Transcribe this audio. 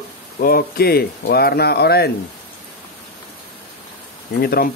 Oke, warna oranye. Ini trompet.